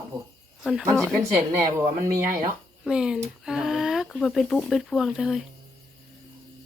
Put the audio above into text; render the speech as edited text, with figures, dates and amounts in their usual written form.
มันสิเป็นเส้นแน่เพราะว่ามันมีไงเนาะ แม่นป้าคือมันเป็นปุ๊บเป็นพวงเลย